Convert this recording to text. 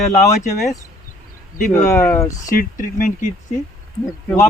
लावायच्या वेळेस seed treatment किटची.